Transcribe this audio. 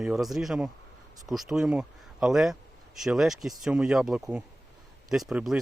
Його розріжемо, скуштуємо, але ще лежкість цьому яблуку десь приблизно.